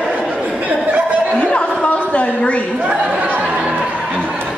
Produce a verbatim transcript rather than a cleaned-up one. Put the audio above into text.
You're not supposed to agree.